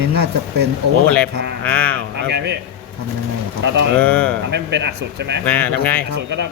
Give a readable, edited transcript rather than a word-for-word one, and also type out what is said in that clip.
น่าจะเป็น overlap ครับ อ้าว ทำไงพี่ ทำยังไงเหรอครับ ก็ต้อง เออ ทำให้มันเป็นอัดสุดใช่ไหม น่าทำไง อัดสุดก็ต้อง